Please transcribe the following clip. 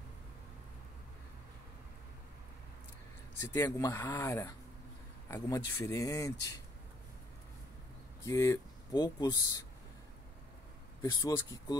Se tem alguma rara, alguma diferente, que poucas pessoas que